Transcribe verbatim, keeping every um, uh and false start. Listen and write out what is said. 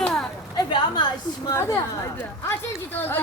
Efe ama şımardın ha. Hadi. Açın ciddi.